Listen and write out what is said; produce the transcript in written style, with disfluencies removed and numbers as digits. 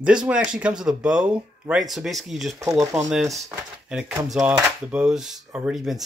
This one actually comes with a bow, right? So basically you just pull up on this and it comes off. The bow's already been